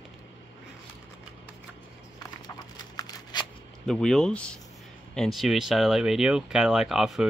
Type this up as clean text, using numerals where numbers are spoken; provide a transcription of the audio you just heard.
The wheels and Sirius satellite radio. Cadillac offers